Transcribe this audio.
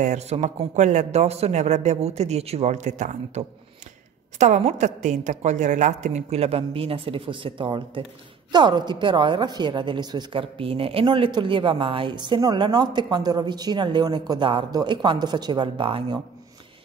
Perso, ma con quelle addosso ne avrebbe avute 10 volte tanto. Stava molto attenta a cogliere l'attimo in cui la bambina se le fosse tolte. Dorothy però era fiera delle sue scarpine e non le toglieva mai, se non la notte quando era vicina al leone codardo e quando faceva il bagno.